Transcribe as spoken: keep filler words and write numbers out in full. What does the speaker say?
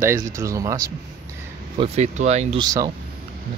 dez litros no máximo. Foi feita a indução, né?